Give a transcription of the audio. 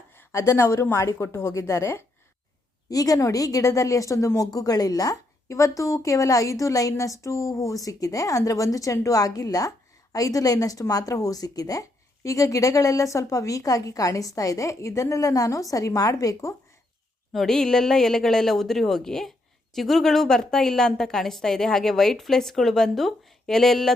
ಅದನ್ನು ಅವರು ಮಾಡಿಕೊಟ್ಟು ಹೋಗಿದ್ದಾರೆ. ಈಗ ನೋಡಿ, ಗಿಡದಲ್ಲಿ ಅಷ್ಟೊಂದು ಮೊಗ್ಗುಗಳಿಲ್ಲ. ಇವತ್ತು ಕೇವಲ 5 ಲೈನ್ನಷ್ಟು ಹೂವು ಸಿಕ್ಕಿದೆ. ಅಂದರೆ ಒಂದು ಚೆಂಡು ಆಗಿಲ್ಲ, 5 ಲೈನಷ್ಟು ಮಾತ್ರ ಹೂವು ಸಿಕ್ಕಿದೆ. ಈಗ ಗಿಡಗಳೆಲ್ಲ ಸ್ವಲ್ಪ ವೀಕ್ ಆಗಿ ಕಾಣಿಸ್ತಾ ಇದೆ. ಇದನ್ನೆಲ್ಲ ನಾನು ಸರಿ ಮಾಡಬೇಕು. ನೋಡಿ, ಇಲ್ಲೆಲ್ಲ ಎಲೆಗಳೆಲ್ಲ ಉದುರಿ ಹೋಗಿ ಚಿಗುರುಗಳು ಬರ್ತಾ ಇಲ್ಲ ಅಂತ ಕಾಣಿಸ್ತಾ ಇದೆ. ಹಾಗೆ ವೈಟ್ ಫ್ಲೆಸ್ಗಳು ಬಂದು ಎಲೆ ಎಲ್ಲ.